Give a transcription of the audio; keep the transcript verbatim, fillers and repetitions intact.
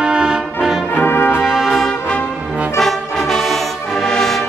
(no speech)